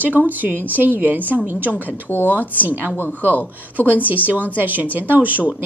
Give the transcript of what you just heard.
志工群县议员向民众恳托，请安问候。傅崐萁希望在选前倒数。